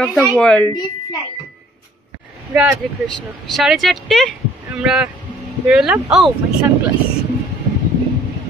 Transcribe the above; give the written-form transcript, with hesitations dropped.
Of the world. Radhe Krishna. 4:30 আমরা বেরোলাম। ও, মাই sunglass.